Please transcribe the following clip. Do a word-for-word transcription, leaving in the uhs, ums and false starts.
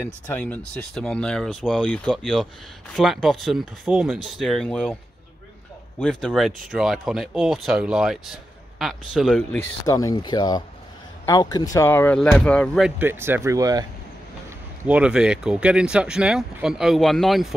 Entertainment system on there as well. You've got your flat bottom performance steering wheel with the red stripe on it, auto lights, absolutely stunning car. Alcantara leather, red bits everywhere. What a vehicle. Get in touch now on oh one nine four.